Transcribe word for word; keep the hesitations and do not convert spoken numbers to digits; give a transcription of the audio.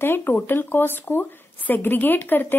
हैं, total cost को segregate करते।